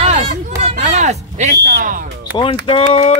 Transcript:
Nada más. Esta. Punto.